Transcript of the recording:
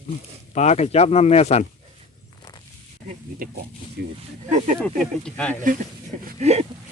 ปลากระจับน้ำแน่สัน หรือจะกล่องซื่อ ใช่เลย